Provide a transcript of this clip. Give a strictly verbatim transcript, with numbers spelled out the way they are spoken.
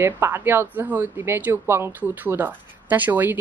拔掉之后里面就光秃秃的，但是我一点。